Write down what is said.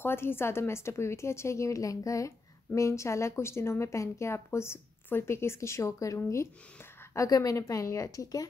बहुत ही ज़्यादा मेस्डअप हुई थी। अच्छा ये लहंगा है, मैं इंशाल्लाह कुछ दिनों में पहन के आपको फुल पिक इसकी शो करूँगी अगर मैंने पहन लिया, ठीक है।